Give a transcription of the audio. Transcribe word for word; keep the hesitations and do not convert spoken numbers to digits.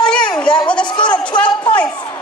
You that with a score of twelve points.